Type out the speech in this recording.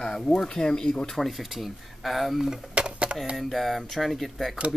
Warcam Eagle 2015. And I'm trying to get that Kobe